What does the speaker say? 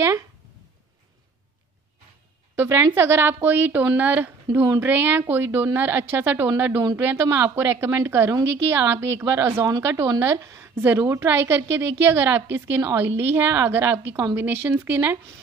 है। तो फ्रेंड्स, अगर आप कोई टोनर ढूंढ रहे हैं, कोई टोनर अच्छा सा टोनर ढूंढ रहे हैं, तो मैं आपको रेकमेंड करूंगी कि आप एक बार ओज़ोन का टोनर ज़रूर ट्राई करके देखिए। अगर आपकी स्किन ऑयली है, अगर आपकी कॉम्बिनेशन स्किन है।